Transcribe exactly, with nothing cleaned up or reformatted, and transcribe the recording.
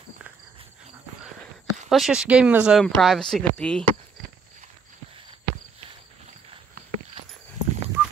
Let's just give him his own privacy to pee.